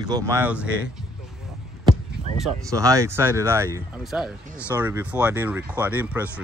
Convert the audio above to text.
We got Miles here. Oh, what's up? So how excited are you? I'm excited. Sorry, before I didn't record, I didn't press.